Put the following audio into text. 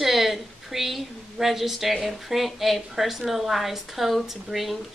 Should pre-register and print a personalized code to bring.